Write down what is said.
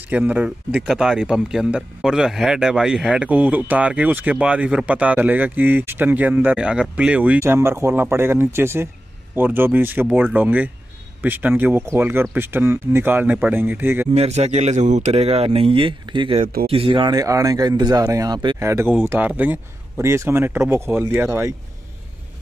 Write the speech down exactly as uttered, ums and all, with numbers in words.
इसके अंदर दिक्कत आ रही है पंप के अंदर। और जो हेड है भाई, हेड को उतार के उसके बाद ही फिर पता चलेगा कि पिस्टन के अंदर अगर प्ले हुई, चैम्बर खोलना पड़ेगा नीचे से, और जो भी इसके बोल्ट होंगे पिस्टन के वो खोल के और पिस्टन निकालने पड़ेंगे, ठीक है। मेरे से अकेले से उतरेगा नहीं ये, ठीक है। तो किसी का आने आने का इंतजार है यहाँ पे, हेड को उतार देंगे। और ये इसका मैंने टर्बो खोल दिया था भाई।